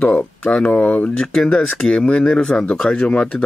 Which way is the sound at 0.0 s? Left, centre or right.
Centre.